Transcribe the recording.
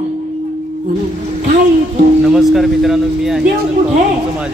म्हणून काय इथं? नमस्कार मित्रांनो, मी आहे आनंद देव कुठे? पवार. तुमचं माझ्या.